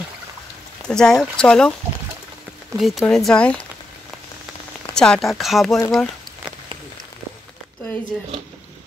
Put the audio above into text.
তো যাই হোক, চলো ভিতরে যাই, চাটা খাবো এবার। তো এই যে।